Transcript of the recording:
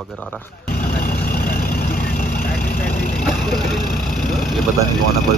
आ रहा। ये पता नहीं कौन है।